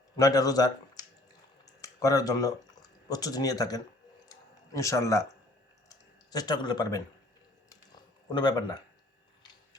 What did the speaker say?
9টা রোজার করার জন্য প্রস্তুতি নিয়ে থাকেন, ইনশাআল্লাহ চেষ্টা করলে পারবেন, কোনো ব্যাপার না।